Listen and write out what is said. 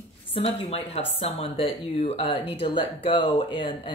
Some of you might have someone that you need to let go and